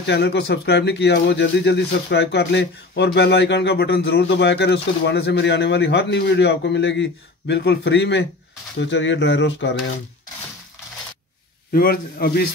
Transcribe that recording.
Channel को subscribe नहीं किया वो जल्दी जल्दी सब्सक्राइब कर लें और बेल आइकन का बटन ज़रूर दबाया करें। उसको दबाने से मेरी आने वाली हर न्यू वीडियो आपको मिलेगी बिल्कुल फ्री में। तो चलिए ड्राई रोस्ट कर रहे हैं हम व्यूअर्स। अभी।